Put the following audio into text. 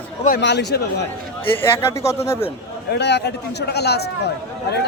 ও ভাই, মাল হিসেবে ভাই। এক আটি কত নেবেন? এটা এক আটি 300 টাকা লাস্ট ভাই। আর এটা।